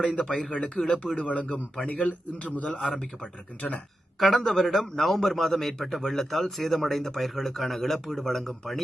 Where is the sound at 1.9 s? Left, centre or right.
Left.